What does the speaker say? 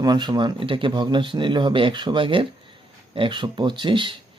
সমান সমান এটাকে ভগ্নাংশে নিলে হবে 100 ভাগের 125।